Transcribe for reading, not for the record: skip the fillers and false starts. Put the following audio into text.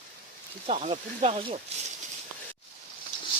진짜 하나 뿌리다 가지고.